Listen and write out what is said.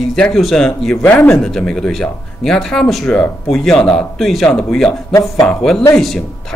Execution environment 这么一个对象。你看它们是不一样的，对象的不一样，那返回类型它。